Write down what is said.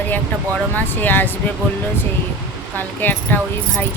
একটা বড় মা সে আসবে বললো, সেই কালকে একটা ওই ভাই।